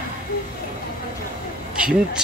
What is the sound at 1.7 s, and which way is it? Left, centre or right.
Speech, centre.